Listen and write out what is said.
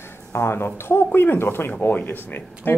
トークイベントがとにかく多いですね。という